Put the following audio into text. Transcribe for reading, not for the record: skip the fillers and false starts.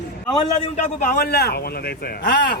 52ला देऊन टाकू, 52ला. 52ला द्यायचा आहे. हा.